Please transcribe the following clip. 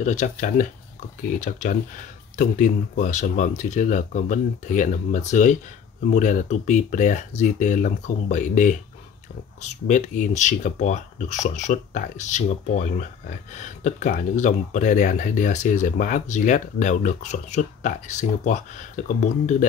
Rất là chắc chắn này, cực kỳ chắc chắn. Thông tin của sản phẩm thì sẽ là vẫn thể hiện ở mặt dưới. Model là Tupi Pre GT507D, made in Singapore, được sản xuất tại Singapore. Đấy. Tất cả những dòng pre đèn hay DAC giải mã của Gillette đều được sản xuất tại Singapore. Sẽ có bốn đĩa.